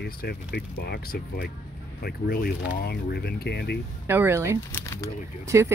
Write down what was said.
I used to have a big box of like really long ribbon candy. Oh, really? Really good.